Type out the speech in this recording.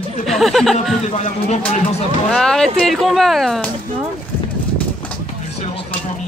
N'hésitez pas à reculer un peu des barrières devant quand les gens s'approchent. Arrêtez le combat là, non?